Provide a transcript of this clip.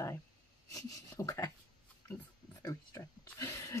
Okay, very strange.